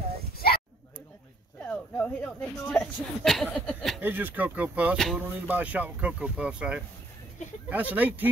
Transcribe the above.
No, he don't need to touch it. It's just Cocoa Puffs. We don't need to buy a shop with Cocoa Puffs out here. That's an 18.